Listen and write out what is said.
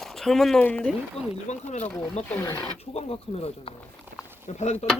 잘만 나오는데? 우리 거는 일반 카메라고 엄마 거는 초광각 카메라잖아. 그냥 바닥에 던져.